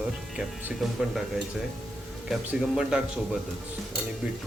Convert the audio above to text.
Capsicum पण टाकायचं आहे. कॅप्सिकम पण टाक सोबतच आणि बीटरूट.